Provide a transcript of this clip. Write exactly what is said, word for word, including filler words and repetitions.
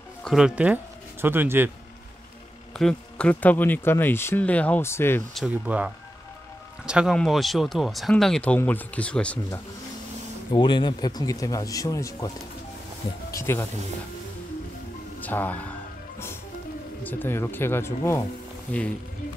그럴 때 저도 이제 그, 그렇다 보니까는 이 실내 하우스에 저기 뭐야 차광막을 씌워도 상당히 더운 걸 느낄 수가 있습니다. 올해는 배풍기 때문에 아주 시원해질 것 같아요. 네, 기대가 됩니다. 자, 어쨌든 이렇게 해가지고 이.